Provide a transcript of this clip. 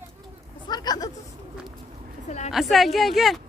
Arkanda tutsun. Asel gel gel.